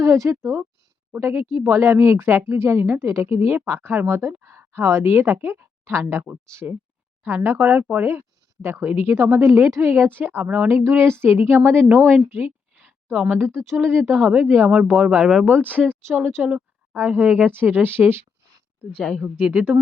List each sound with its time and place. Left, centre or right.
0.0 s speech: right
1.2 s speech: right
10.7 s speech: right
12.4 s a sound: right
13.5 s speech: right
13.8 s speech: right
14.9 s speech: centre
15.4 s speech: right
19.2 s speech: right